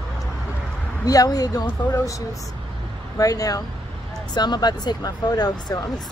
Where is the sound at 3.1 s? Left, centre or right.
Left.